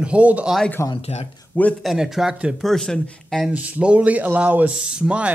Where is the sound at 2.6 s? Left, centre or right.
Centre.